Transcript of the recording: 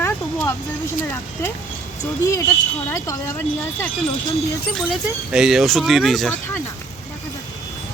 তবু অবজারভেশনে রাখতে, যদি এটা ছড়ায় তবে আবার নিয়ে আসতে। একটা লোশন দিয়েছে, বলেছে এই যে ওষুধ দিয়ে দিয়েছে। কথা না, দেখা যাক।